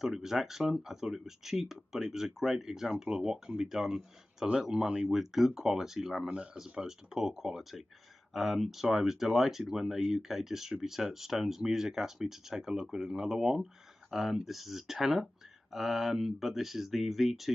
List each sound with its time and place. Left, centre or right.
0.0 s speech: centre
6.2 s speech: right; by 17.5 s centre